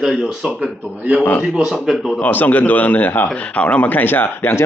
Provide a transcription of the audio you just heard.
有送更多，有我听过送更多的。哦，送更多的哈。好，那我们看一下2000。